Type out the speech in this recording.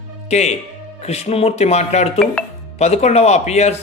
K Krishnamurthy మాట్లాడుతూ 11వ PRC.